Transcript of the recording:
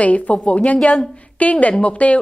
Phục vụ nhân dân, kiên định mục tiêu.